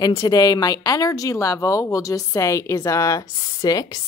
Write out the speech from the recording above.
And today my energy level, we'll just say, is a 6.